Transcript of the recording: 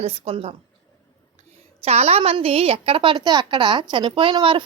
తెలుసుకుందాం. చాలామంది ఎక్కడ పడితే అక్కడ చనిపోయిన వారి.